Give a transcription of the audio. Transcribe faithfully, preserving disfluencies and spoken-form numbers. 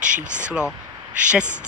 Číslo šest.